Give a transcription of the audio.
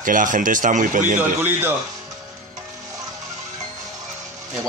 Que la gente está muy pendiente. El culito.